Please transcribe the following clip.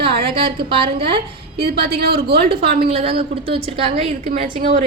அழகாக இருக்குது பாருங்கள். இது பார்த்தீங்கன்னா ஒரு கோல்டு ஃபார்மிங்கில் தாங்க கொடுத்து வச்சுருக்காங்க. இதுக்கு மேட்சிங்காக ஒரு